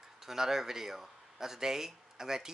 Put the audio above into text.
To another video. Now today, I'm going to